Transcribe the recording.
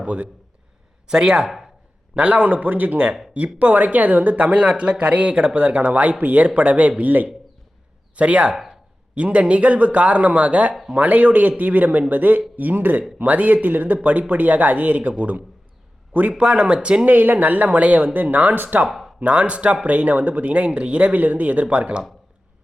போகுது. சரியா? நல்லா ஒன்று புரிஞ்சுக்குங்க. இப்போ வரைக்கும் அது வந்து தமிழ்நாட்டில் கரையை கடப்பதற்கான வாய்ப்பு ஏற்படவே இல்லை. சரியா? இந்த நிகழ்வு காரணமாக மழையுடைய தீவிரம் என்பது இன்று மதியத்திலிருந்து படிப்படியாக அதிகரிக்கக்கூடும். குறிப்பாக நம்ம சென்னையில் நல்ல மழையை வந்து நான் ஸ்டாப் ரெயினை வந்து பார்த்திங்கன்னா இன்று இரவிலிருந்து எதிர்பார்க்கலாம்.